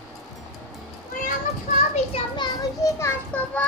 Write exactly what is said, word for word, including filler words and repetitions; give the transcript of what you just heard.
আমার সব হিসাবে আমি কি কাজ করবো?